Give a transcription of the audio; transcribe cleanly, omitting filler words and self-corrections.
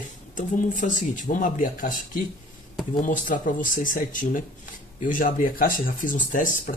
Então vamos fazer o seguinte, vamos abrir a caixa aqui e vou mostrar para vocês certinho, né? Eu já abri a caixa, já fiz uns testes para